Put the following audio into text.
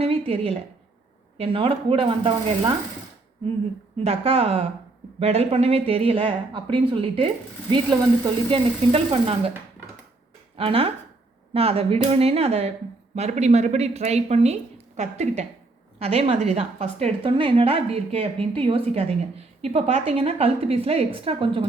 தெரியலை. என்னோட கூட வந்தவங்க எல்லாம் இந்த அக்கா பெடல் பண்ணவே தெரியலை அப்படின்னு சொல்லிட்டு வீட்டில் வந்து சொல்லிவிட்டு என்னை கிண்டல் பண்ணாங்க. ஆனால் நான் அதை விடுவேனேன்னு அதை மறுபடி மறுபடி ட்ரை பண்ணி கற்றுக்கிட்டேன். அதே மாதிரி தான் ஃபஸ்ட்டு எடுத்தோன்னே என்னடா இப்படி இருக்கே அப்படின்ட்டு யோசிக்காதீங்க. இப்போ பார்த்தீங்கன்னா கழுத்து பீஸில் எக்ஸ்ட்ரா கொஞ்சம்.